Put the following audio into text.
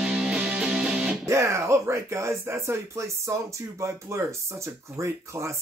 Yeah, alright guys, that's how you play Song 2 by Blur. Such a great classic.